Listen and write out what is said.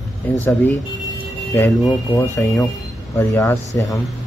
इन सभी पहलुओं को संयुक्त प्रयास से हम।